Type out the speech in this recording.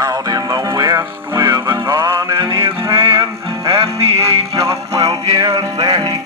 Out in the West with a gun in his hand, at the age of 12 years, there he